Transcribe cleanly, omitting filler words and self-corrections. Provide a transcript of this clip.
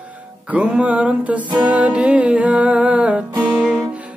Ku meronta sedih hati.